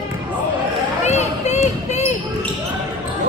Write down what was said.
Feet, feet, feet.